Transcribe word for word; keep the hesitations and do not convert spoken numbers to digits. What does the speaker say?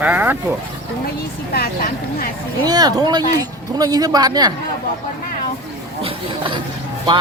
ป้าดโถ ถุงละยี่สิบบาทสามถุงห้าสิบ เนี่ยถุงละยี่ถุงละยี่สิบบาทเนี่ย บอกคนมาเอา ป